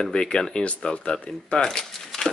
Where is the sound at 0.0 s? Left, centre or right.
Centre.